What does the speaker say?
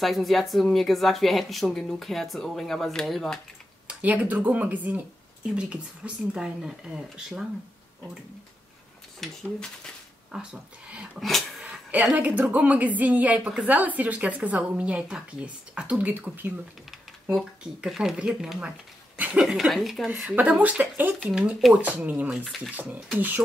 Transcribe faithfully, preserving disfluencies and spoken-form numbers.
Und sie hat zu mir gesagt, wir hätten schon genug Herzen, Ohrringe, aber selber. Я, говорит, в другом магазине. Übrigens, wo sind deine äh, Schlangen? Ohrringe? Sind hier. Ach so. Okay. И она говорит, в другом магазине я ей показала сережки, она сказала, у меня и так есть. А тут, говорит, купила. Вот какие, какая вредная мать. Die sind eigentlich ganz süß. Потому что эти мини, очень минималистичные. И еще